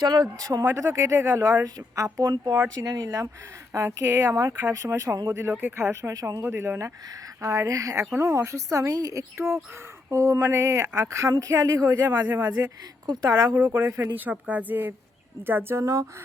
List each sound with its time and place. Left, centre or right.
0.1 s a woman's voice: right
0.6 s speech: right
1.6 s a woman's voice: right
2.8 s a woman's voice: right
4.0 s a woman's voice: right
6.1 s a woman's voice: right
6.4 s a woman's voice: right
8.2 s a woman's voice: right
12.0 s speech: right
13.1 s speech: right
13.7 s a woman's voice: right
14.3 s speech: right
15.8 s a woman's voice: right